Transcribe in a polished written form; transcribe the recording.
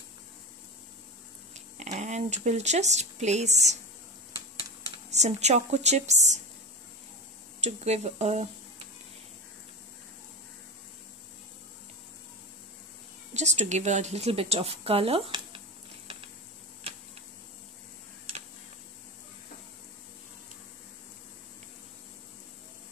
And we'll just place some choco chips to give a little bit of color.